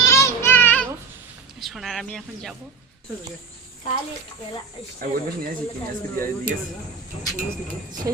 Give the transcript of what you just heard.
সোনার আমি এখন যাব।